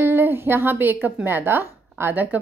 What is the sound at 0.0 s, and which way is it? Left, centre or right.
Speech, right.